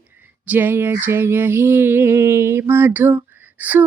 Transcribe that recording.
జయ జయ హే Madhu.